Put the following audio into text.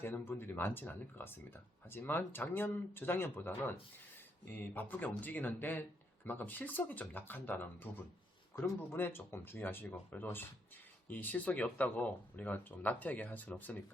되는 분들이 많지는 않을 것 같습니다. 하지만 작년, 저작년보다는 이 바쁘게 움직이는데 그만큼 실속이 좀 약한다는 부분, 그런 부분에 조금 주의하시고, 그래도 이 실속이 없다고 우리가 좀 나태하게 할 수는 없으니까.